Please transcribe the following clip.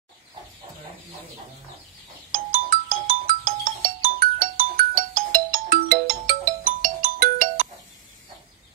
(no speech)